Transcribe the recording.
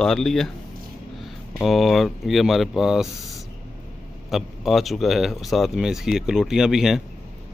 उतार लिया और ये हमारे पास अब आ चुका है और साथ में इसकी ये कलोटियाँ भी हैं।